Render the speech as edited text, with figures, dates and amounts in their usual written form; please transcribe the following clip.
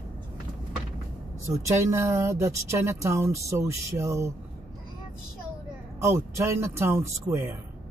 So China, that's Chinatown Social. I have shoulder. Oh, Chinatown Square.